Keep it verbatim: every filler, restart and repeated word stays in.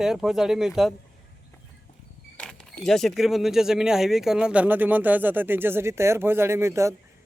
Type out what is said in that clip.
तयार फळझाडे मिळतात. ज्या शेतकरी बंधूंच्या जमिनी हायवे, कॅनॉल, धरणात, विमानतळात जातात, त्यांच्यासाठी तयार फळझाडे मिळतात.